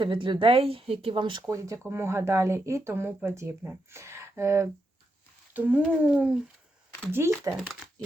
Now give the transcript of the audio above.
Від людей, які вам шкодять, якомога далі, і тому подібне. Тому дійте.